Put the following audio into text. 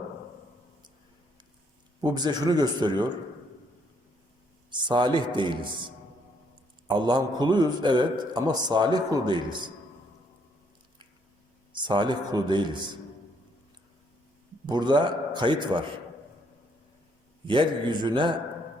Bu bize şunu gösteriyor. Salih değiliz. Allah'ın kuluyuz evet ama salih kulu değiliz. Salih kulu değiliz. Burada kayıt var. Yeryüzüne.